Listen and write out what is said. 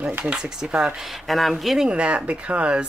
1965. And I'm getting that because